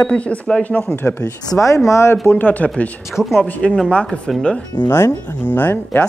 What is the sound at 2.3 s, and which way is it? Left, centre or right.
Speech, left.